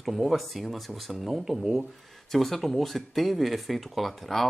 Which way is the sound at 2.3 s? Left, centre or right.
Centre.